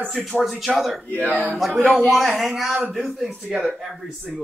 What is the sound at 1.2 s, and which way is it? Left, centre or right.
Speech, left.